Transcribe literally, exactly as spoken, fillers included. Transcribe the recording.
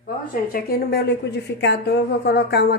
Bom, gente, aqui no meu liquidificador eu vou colocar uma